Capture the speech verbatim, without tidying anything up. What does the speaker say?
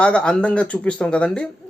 బాగా అందంగా చూపిస్తాం కదండి.